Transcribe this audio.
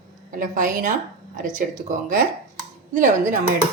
நல்லா ஃபைனாக அரைச்சி எடுத்துக்கோங்க. இதில் வந்து நம்ம எடுத்து